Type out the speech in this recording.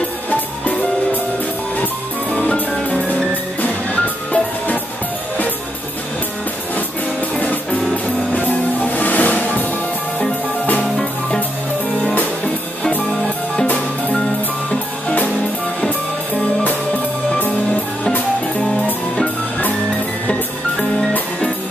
(no speech)